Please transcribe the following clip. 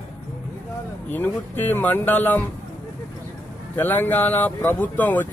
ఇనుగుర్తి మండలం తెలంగాణ ప్రభుత్వం.